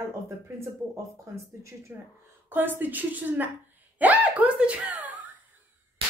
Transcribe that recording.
Of the principle of constitutional.